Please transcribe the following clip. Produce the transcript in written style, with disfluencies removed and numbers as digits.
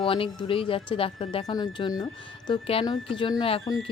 অনেক দূরেই যাচ্ছে ডাক্তার দেখানোর জন্য। তো কেন কী জন্য এখন?